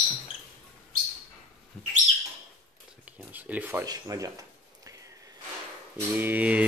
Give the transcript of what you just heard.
Isso aqui, ele foge, não adianta. E